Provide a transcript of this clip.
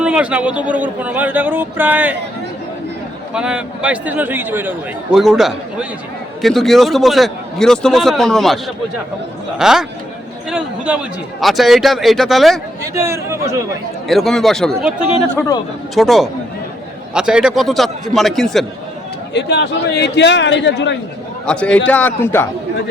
15 মাস না, অত বড় গরু 15 মাস, এটা গরু প্রায় মানে 22-23 মাস হয়ে গেছে ভাই এটা গরু ভাই। ওই গরুটা? হয়ে গেছে। কিন্তু গৃহস্থ বলছে 15 মাস। এটা বলছে, ভুদা। হ্যাঁ। এটা ভুদা বলছি। আচ্ছা, এইটা তাহলে? এটা এরকম বয়স হবে ভাই। এরকমই বয়স হবে। ওর থেকে এটা ছোট হবে। ছোট। আচ্ছা, এটা কত মানে কিনছেন? এটা আসলে এইটা আর এটা জোড়া কিনছি। আচ্ছা, এইটা আর কোনটা?